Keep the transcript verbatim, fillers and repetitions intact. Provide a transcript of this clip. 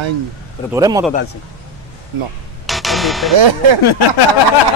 Años. Pero tú eres mototaxi. No.